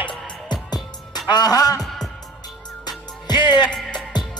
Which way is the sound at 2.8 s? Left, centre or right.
Left.